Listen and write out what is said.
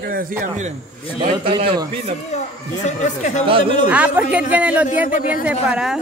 Que decía, miren. Es que Ah, porque tiene los dientes bien separados.